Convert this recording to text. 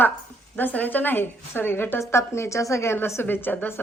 दसऱ्याच्या नाही, सॉरी, घटस्थापनेच्या सगळ्यांना शुभेच्छा. दसरा.